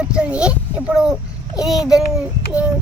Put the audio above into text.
వస్తుంది. ఇప్పుడు ఇది.